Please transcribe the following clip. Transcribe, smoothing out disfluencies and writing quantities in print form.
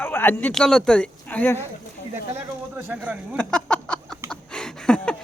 అన్నిట్లలో వస్తుంది. ఇది ఎక్కలేక పోతున్న శంకరాన్ని.